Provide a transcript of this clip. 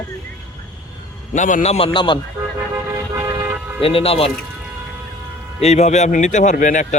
নামান নামান নামান, এনে নামান। এইভাবে আপনি নিতে পারবেন একটা।